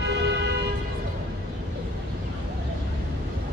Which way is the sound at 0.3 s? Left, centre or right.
Right.